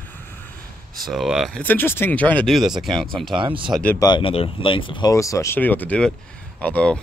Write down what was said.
So it's interesting trying to do this account sometimes. I did buy another length of hose, so I should be able to do it. Although